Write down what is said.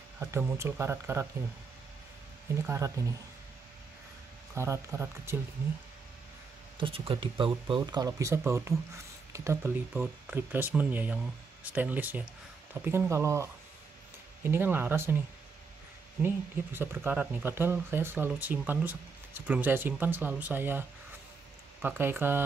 Ada muncul karat-karat gini. Ini karat, ini karat-karat kecil gini. Terus juga di baut-baut, kalau bisa baut tuh kita beli baut replacement ya, yang stainless ya. Tapi kan kalau ini kan laras ini dia bisa berkarat nih. Padahal saya selalu simpan tuh, sebelum saya simpan selalu saya pakai.